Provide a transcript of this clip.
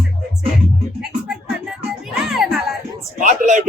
இருந்துச்சு. எக்ஸ்பெக்ட் பண்ணதை விட நல்லா இருந்துச்சு. பாட்டுலாம் எப்படி?